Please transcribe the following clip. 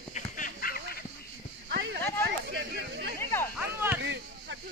აი რა.